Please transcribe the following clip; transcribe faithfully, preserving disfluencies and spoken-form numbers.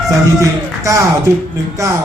สถิติ เก้าจุดหนึ่งเก้า